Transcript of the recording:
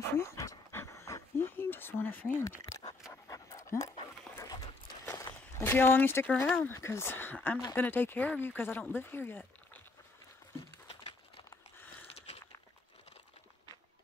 Friend. Yeah, you just want a friend. Huh? We'll see how long you stick around, because I'm not going to take care of you because I don't live here yet.